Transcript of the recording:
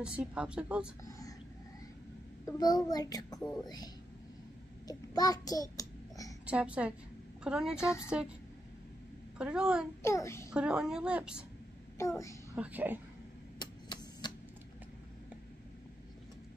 See popsicles? Chapstick. Chapstick. Put on your chapstick. Put it on. No. Put it on your lips. No. Okay.